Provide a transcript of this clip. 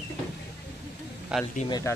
Ultimate.